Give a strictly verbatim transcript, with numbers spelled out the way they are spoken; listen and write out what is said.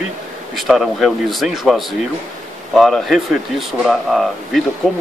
Estarão reunidos em Juazeiro para refletir sobre a, a vida comunitária.